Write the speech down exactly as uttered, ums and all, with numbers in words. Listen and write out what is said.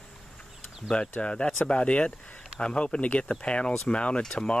But uh, that's about it. I'm hoping to get the panels mounted tomorrow.